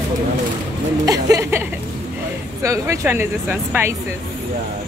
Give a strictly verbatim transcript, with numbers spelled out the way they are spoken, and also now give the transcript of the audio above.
So which one is this one? Spices. Yeah.